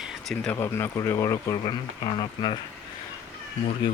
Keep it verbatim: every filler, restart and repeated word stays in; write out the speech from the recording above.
চিন্তা ভাবনা করে বড় করবেন, কারণ আপনার মুরগি।